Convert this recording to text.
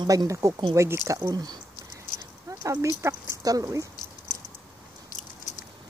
Bang dako kung way gikaon. Abi practical uy.